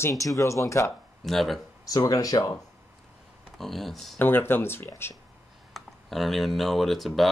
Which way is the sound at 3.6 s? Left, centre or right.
Centre.